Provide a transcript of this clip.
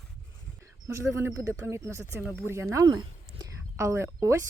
Можливо, не буде помітно за цими бур'янами, але ось.